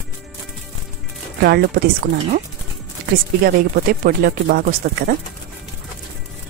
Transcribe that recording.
రాళ్ళుప్పు తీసుకున్నాను. క్రిస్పీగా వేగిపోతే పొడిలోకి బాగా వస్తుంది కదా.